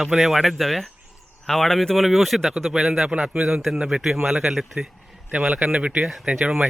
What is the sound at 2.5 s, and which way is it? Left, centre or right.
Speech, centre.